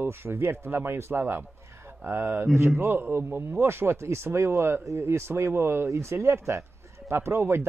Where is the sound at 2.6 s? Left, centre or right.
Right.